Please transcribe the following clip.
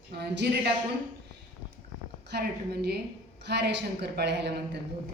जिरे टाकून खारट म्हणजे खाऱ्या शंकरपाळ्या ह्याला म्हणतात बहुतेक.